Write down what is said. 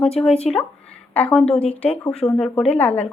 হয়েছিল। এখন দুদিকটাই খুব সুন্দর করে লাল লাল।